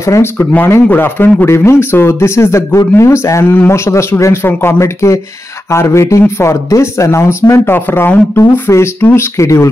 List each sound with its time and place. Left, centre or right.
0.0 s speech: left
0.8 s a man's voice: left